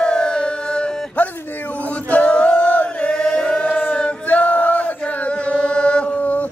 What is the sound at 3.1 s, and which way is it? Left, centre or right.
Chant, centre.